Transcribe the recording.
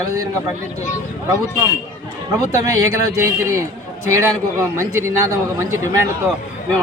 సెలవు దినంగా ప్రకటించి ప్రభుత్వమే ఏకలవ్య జయంతిని చేయడానికి ఒక మంచి నినాదం, ఒక మంచి డిమాండ్తో మేము.